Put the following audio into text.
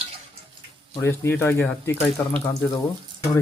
ನೋಡಿ, ಎಷ್ಟು ನೀಟಾಗಿ ಹತ್ತಿಕಾಯಿ ಥರನ ಕಾಣ್ತಿದ್ದಾವು ನೋಡಿ.